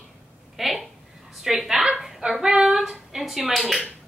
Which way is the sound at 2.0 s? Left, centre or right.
Centre.